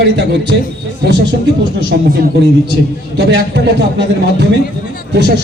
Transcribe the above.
করছে, প্রশাসনকে প্রশ্নের সম্মুখীন করিয়ে দিচ্ছে। তবে একটা কথা আপনাদের মাধ্যমে প্রশাসন।